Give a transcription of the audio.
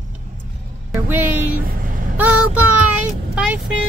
Wave. Oh, bye. Bye, friends.